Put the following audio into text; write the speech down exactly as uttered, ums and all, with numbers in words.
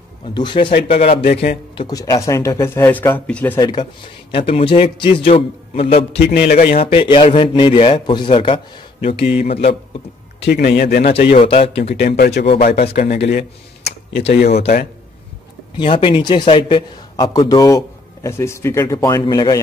और दूसरे साइड पे अगर आप देखें तो कुछ ऐसा इंटरफेस है इसका पिछले साइड का। यहाँ पे मुझे एक चीज़ जो मतलब ठीक नहीं लगा, यहाँ पे एयर वेंट नहीं दिया है प्रोसेसर का, जो कि मतलब ठीक नहीं है, देना चाहिए होता है क्योंकि टेम्परेचर को बाईपास करने के लिए ये चाहिए होता है। यहाँ पे नीचे साइड पे आपको दो ऐसे स्पीकर के पॉइंट मिलेगा।